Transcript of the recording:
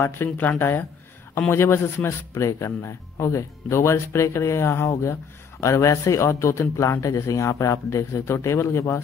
Watering plant आया, अब मुझे बस इसमें स्प्रे करना है। ओके, दो बार स्प्रे करिए, यहाँ हो गया। और वैसे ही और 2-3 प्लांट है, जैसे यहाँ पर आप देख सकते हो टेबल के पास।